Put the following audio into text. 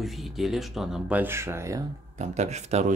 Увидели, что она большая. Там также второй.